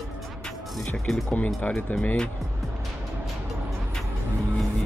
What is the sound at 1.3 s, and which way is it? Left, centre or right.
Speech, left.